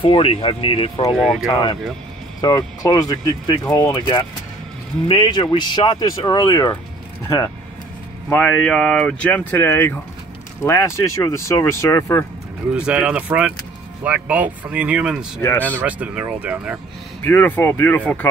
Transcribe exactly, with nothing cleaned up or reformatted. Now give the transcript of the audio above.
forty I've needed for a long There you go. time. Yep. So close the big, big hole in the gap. Major, we shot this earlier. My uh, gem today, last issue of the Silver Surfer. And who's that on the front? Black Bolt from the Inhumans. Yes. And, and the rest of them, they're all down there. Beautiful, beautiful Yeah. cover.